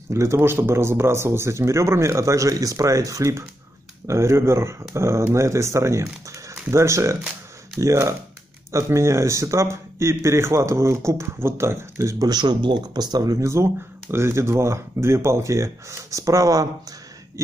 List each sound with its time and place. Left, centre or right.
0.1 s speech: right
12.3 s speech: right